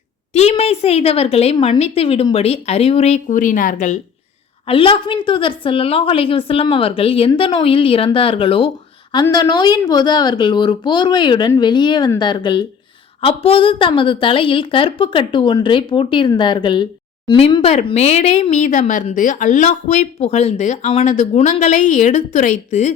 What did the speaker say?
தீமை செய்தவர்களை மன்னித்து விடும்படி அறிவுரை கூறினார்கள். அல்லாஹ்வின் தூதர் ஸல்லல்லாஹு அலைஹி வஸல்லம் அவர்கள் எந்த நோயில் இறந்தார்களோ அந்த நோயின் போது அவர்கள் ஒரு போர்வையுடன் வெளியே வந்தார்கள். அப்போது தமது தலையில் கருப்பு கட்டு ஒன்றை போட்டிருந்தார்கள். மிம்பர் மேடை மீதமர்ந்து அல்லாஹ்வை புகழ்ந்து அவனது குணங்களை எடுத்துரைத்து.